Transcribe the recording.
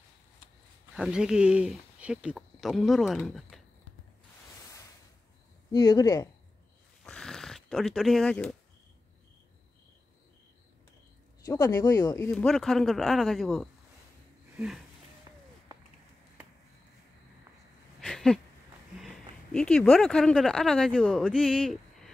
삼색이 새끼 똥 누러 가는 것 같아. 니 왜 그래? 또리또리 해가지고 쫓아내고요. 이게 뭐라 하는 걸 알아가지고. 이게 뭐라 하는 걸 알아가지고 어디.